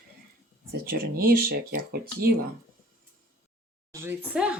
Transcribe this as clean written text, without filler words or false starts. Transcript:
Це чорніше, як я хотіла. Це.